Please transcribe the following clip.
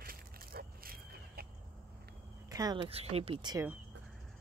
Kind of looks creepy too.